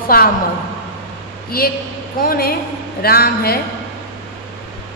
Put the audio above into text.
Farmer. ये कौन है? राम है।